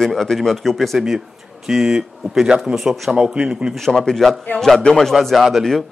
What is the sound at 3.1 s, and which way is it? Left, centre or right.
Speech, centre.